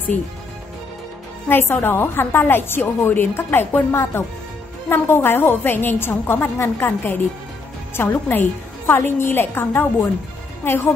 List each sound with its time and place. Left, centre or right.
1.5 s a woman's voice: left